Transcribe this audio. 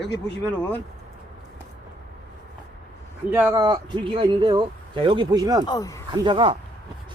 여기 보시면은 감자가 줄기가 있는데요. 자, 여기 보시면 감자가.